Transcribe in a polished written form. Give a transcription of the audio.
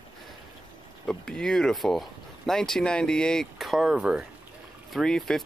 A beautiful 1998 Carver 350.